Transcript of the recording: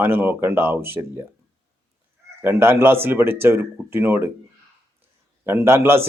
നോക്കേണ്ട ആവശ്യമില്ല. രണ്ടാം ക്ലാസ്സിൽ പഠിച്ച ഒരു കുട്ടിനോട്, രണ്ടാം ക്ലാസ്സിൽ.